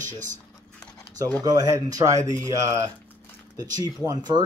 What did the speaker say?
So we'll go ahead and try the cheap one first.